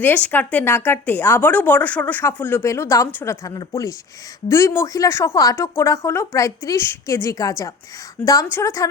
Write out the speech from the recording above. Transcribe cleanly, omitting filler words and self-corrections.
রেশ কাটতে না কাটতে আবারও বড়সড় সাফল্য পেল দামছড়া থানার পুলিশ। দুই মহিলা সহ আটক করা হলো প্রায় 30 কেজি গাঁজা। দামছড়া থানা।